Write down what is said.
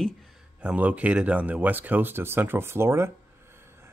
I'm located on the west coast of Central Florida.